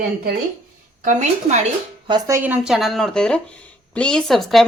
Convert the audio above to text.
ಅಂಥೇಳಿ ಕಮೆಂಟ್ ಮಾಡಿ. ಹೊಸದಾಗಿ ನಮ್ಮ ಚಾನಲ್ ನೋಡ್ತಾಯಿದ್ರೆ ಪ್ಲೀಸ್ ಸಬ್ಸ್ಕ್ರೈಬ್.